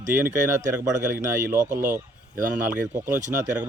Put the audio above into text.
దేనికైనా తిరగబడగలిగిన ఈ లోకల్లో ఏదైనా 4-5 కుక్కలు వచ్చినా.